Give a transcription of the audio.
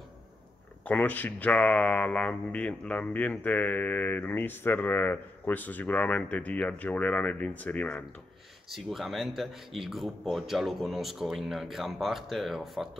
Conosci già l'ambiente, il mister, questo sicuramente ti agevolerà nell'inserimento. Sicuramente il gruppo già lo conosco in gran parte, ho fatto